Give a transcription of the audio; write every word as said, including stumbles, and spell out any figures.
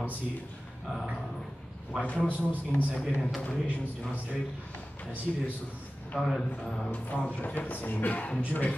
C uh, Y chromosomes in Siberian populations demonstrate a series of parallel uh, founder effects in conjoint.